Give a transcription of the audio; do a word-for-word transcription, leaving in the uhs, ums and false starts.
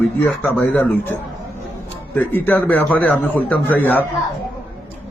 Video একটা viral হইছে। তো এটার ব্যাপারে আমি কইতাম চাই আর।